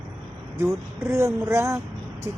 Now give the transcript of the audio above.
หยุดเรื่องรักที่